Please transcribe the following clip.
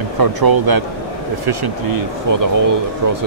control that efficiently for the whole process.